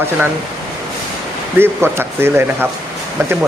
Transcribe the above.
ราะฉะนั้น รีบกดสั่งซื้อเลยนะครับ มันจะหมด